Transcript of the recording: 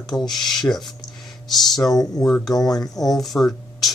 Shift. So we're going over